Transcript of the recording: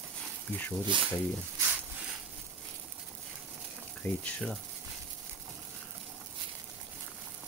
一熟就可以吃了。